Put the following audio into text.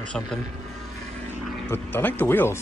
or something. But I like the wheels.